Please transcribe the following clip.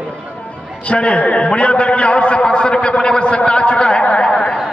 चलिए मुड़िया दल की ओर से 500 रुपया पुनः सट्टा आ चुका है।